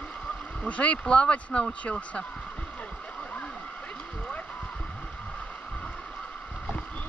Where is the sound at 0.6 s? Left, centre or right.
Left.